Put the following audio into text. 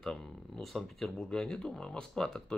Там, ну, Санкт-Петербурга я не думаю, Москва так точно.